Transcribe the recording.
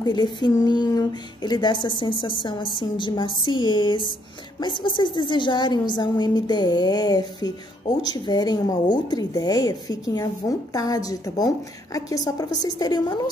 Ele é fininho, ele dá essa sensação assim de maciez. Mas se vocês desejarem usar um MDF ou tiverem uma outra ideia, fiquem à vontade, tá bom? Aqui é só para vocês terem uma noção.